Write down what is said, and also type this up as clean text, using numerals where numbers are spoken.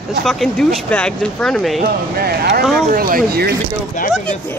There's fucking douchebags in front of me. Oh man, I remember like years ago back in this.